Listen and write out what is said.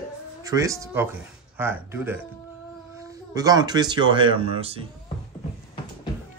Twist? Okay. All right, do that. We're gonna twist your hair, Mercy.